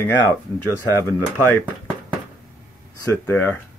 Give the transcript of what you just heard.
Out and just having the pipe sit there.